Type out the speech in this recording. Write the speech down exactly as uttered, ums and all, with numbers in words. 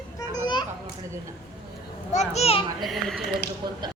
ಪಾಪ ಮಾಡ್ಕೊಂಡಿದ್ದೀವಿ. ಮಕ್ಳಿಗೆ ಮುಂಚೆ ಓದಬೇಕು ಅಂತ.